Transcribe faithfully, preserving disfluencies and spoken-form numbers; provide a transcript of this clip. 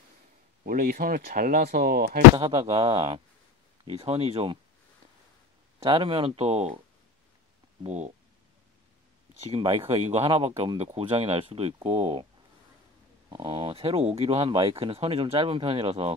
원래 이 선을 잘라서 할까 하다가 이 선이 좀 자르면은 또 뭐 지금 마이크가 이거 하나밖에 없는데 고장이 날 수도 있고, 어, 새로 오기로 한 마이크는 선이 좀 짧은 편이라서.